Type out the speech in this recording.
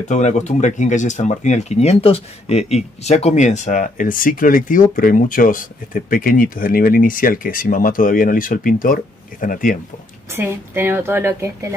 Toda una costumbre aquí en calle San Martín al 500, y ya comienza el ciclo lectivo, pero hay muchos pequeñitos del nivel inicial que si mamá todavía no le hizo el pintor, están a tiempo. Sí, tenemos todo lo que es tela.